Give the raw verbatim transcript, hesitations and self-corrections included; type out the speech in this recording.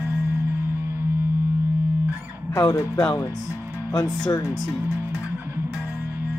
How to balance uncertainty.